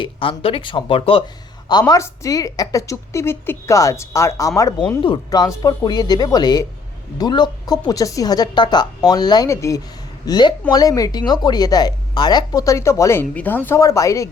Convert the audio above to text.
আন্তরিক সম্পর্ক। আমার স্ত্রীর একটা চুক্তিভিত্তিক কাজ আর আমার বন্ধুর ট্রান্সফার করিয়ে দেবে বলে 2,85,000 টাকা অনলাইনে দিয়ে লেক মলে মিটিংও করিয়ে দেয়। আর এক প্রতারিত বলেন, বিধানসভার বাইরে।